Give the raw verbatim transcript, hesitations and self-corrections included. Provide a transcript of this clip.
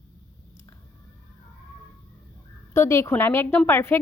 তো দেখুন, আমি একদম পারফেক্ট।